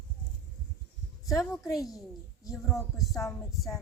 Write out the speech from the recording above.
Це в Україні Європи самий центр.